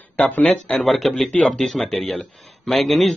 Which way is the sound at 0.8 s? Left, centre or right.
Centre.